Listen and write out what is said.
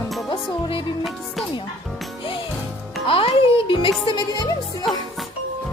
Babası oraya binmek istemiyor. Ay, binmek istemediğine emin misin?